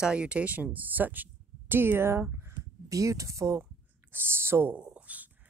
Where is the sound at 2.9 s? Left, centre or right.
Right.